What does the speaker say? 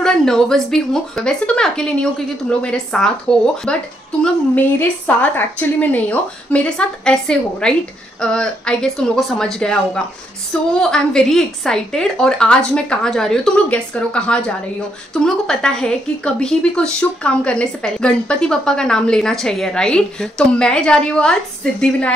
थोड़ा नर्वस भी हूँ। वैसे तो मैं अकेले नहीं हूँ क्योंकि तुम लोग मेरे साथ हो, बट तुम लोग मेरे साथ एक्चुअली में नहीं हो, मेरे साथ ऐसे हो, right? I guess तुम लोगों को समझ गया होगा। सो I am very excited. और आज मैं कहाँ जा रही हूँ तुम लोग गेस करो कहाँ जा रही हूँ। तुम लोगों को पता है कि कभी भी कोई शुभ काम करने से पहले गणपति बप्पा का नाम लेना चाहिए, राइट? तो मैं जा रही हूँ आज सिद्धिविनायक।